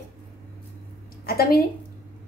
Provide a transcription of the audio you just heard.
आता मी